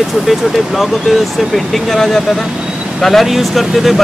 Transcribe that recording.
छोटे छोटे ब्लॉक होते थे, उससे पेंटिंग करा जाता था, कलर यूज़ करते थे।